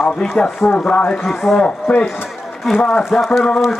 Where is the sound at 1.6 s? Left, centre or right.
Left.